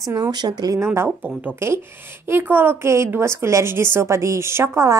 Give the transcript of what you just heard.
Senão o chantilly não dá o ponto, ok? E coloquei 2 colheres de sopa de chocolate.